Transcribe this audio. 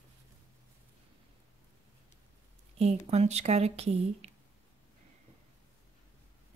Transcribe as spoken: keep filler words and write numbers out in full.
E quando chegar aqui,